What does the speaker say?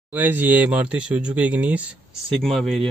Guys ये Maruti Suzuki Ignis Sigma variant.